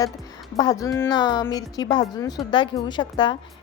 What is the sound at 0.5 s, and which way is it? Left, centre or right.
A woman's voice, centre.